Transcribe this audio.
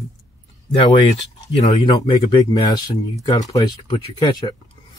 That way it's, you know, you don't make a big mess and you've got a place to put your ketchup.